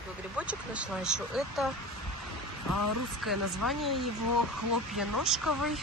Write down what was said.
Грибочек нашла еще. Это русское название его хлопья ножковый.